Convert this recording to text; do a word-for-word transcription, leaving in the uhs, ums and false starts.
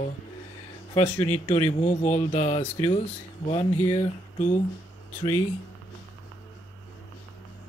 First you need to remove all the screws. One here, two, three.